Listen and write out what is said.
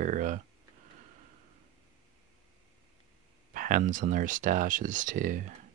Pens and their stashes too.